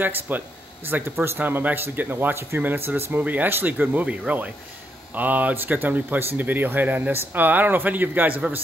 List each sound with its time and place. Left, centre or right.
0.0 s speech: right